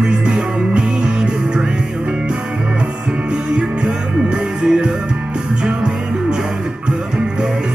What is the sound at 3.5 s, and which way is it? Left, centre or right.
Music, right.